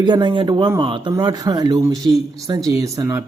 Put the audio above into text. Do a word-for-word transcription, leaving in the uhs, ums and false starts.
ရိကန်နိုင်ငံတဝန်းမှာသမ္မတထရမ့်အလိုမရှိဆန့်ကျင်ရေးဆန္ဒ